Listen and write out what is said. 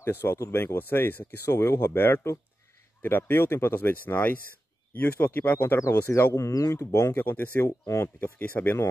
Pessoal, tudo bem com vocês? Aqui sou eu, Roberto, terapeuta em plantas medicinais, e eu estou aqui para contar para vocês algo muito bom que aconteceu ontem, que eu fiquei sabendo.